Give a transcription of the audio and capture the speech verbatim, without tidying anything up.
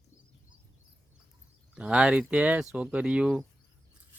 આ રીતે છોકરીઓ.